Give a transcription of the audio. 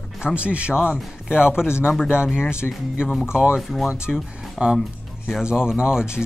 Come see Sean. Okay, I'll put his number down here so you can give him a call if you want to. He has all the knowledge.